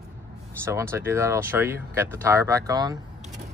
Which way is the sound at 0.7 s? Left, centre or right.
Centre.